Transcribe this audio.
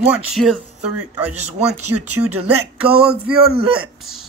I just want you two to let go of your lips.